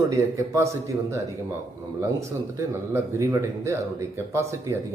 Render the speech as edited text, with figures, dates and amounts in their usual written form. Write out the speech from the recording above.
Capacity வந்து அதிகமாகும். நம்ம லங்ஸ் வந்துட்டு நல்லா விரிவடைந்து அதனுடைய கெப்பாசிட்டி.